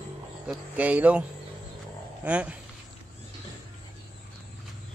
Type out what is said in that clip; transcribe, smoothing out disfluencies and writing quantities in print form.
Cực kỳ luôn. Đó.